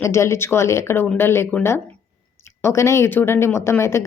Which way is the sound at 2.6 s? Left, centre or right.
Left.